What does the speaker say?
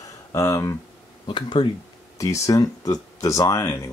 Looking pretty decent, the design anyway.